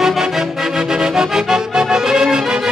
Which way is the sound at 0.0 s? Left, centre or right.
Centre.